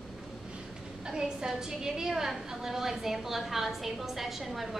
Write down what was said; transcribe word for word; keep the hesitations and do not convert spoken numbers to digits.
Okay, so to give you a, a little example of how a sample session would work,